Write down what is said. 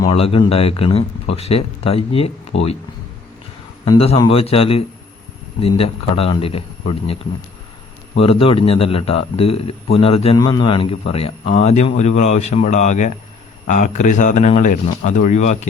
മുളക് ഉണ്ടായേക്കണ്, പക്ഷേ തയ്യ് പോയി. എന്താ സംഭവിച്ചാൽ ഇതിന്റെ കട കണ്ടില്ലേ, ഒടിഞ്ഞേക്കണ്. വെറുതെ ഒടിഞ്ഞതല്ല കേട്ടോ, ഇത് പുനർജന്മം എന്ന് വേണമെങ്കിൽ പറയാം. ആദ്യം ഒരു പ്രാവശ്യം ഇവിടെ ആകെ ആക്രി സാധനങ്ങളായിരുന്നു, അത് ഒഴിവാക്കി.